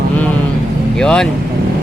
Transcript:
Yun.